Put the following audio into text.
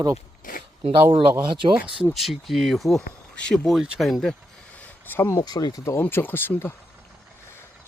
나오려고 하죠. 순치기 후 15일 차인데 삽목소리도 엄청 컸습니다.